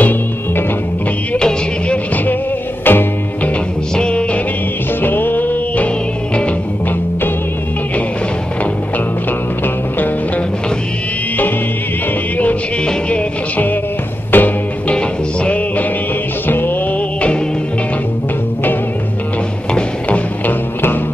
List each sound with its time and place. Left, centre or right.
2.8 s music: left
3.9 s music: left
5.0 s music: left
14.3 s music: left
14.9 s music: left
16.4 s music: left
20.4 s music: left